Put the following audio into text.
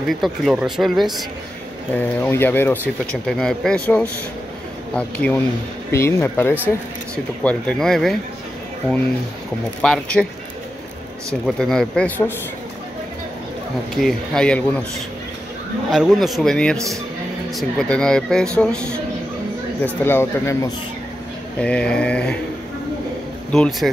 Aquí lo resuelves. Un llavero 189 pesos. Aquí un pin, me parece, 149. Un como parche, 59 pesos. Aquí hay algunos souvenirs, 59 pesos. De este lado tenemos dulces.